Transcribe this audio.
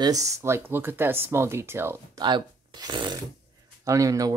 This, like, look at that small detail. I don't even know where.